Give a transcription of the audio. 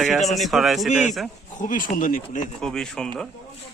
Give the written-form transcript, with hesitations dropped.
আছে, ছড়াই ছিটাই আছে। খুবই সুন্দর নিপুল, এই যে। খুবই সুন্দর।